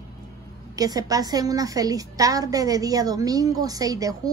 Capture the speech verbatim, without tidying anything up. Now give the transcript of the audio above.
Que se pasen una feliz tarde de día domingo seis de julio.